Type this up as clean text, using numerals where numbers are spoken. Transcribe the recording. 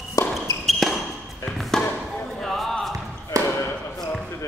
Og så op til.